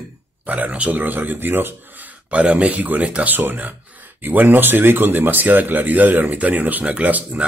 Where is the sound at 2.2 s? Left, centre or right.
Right.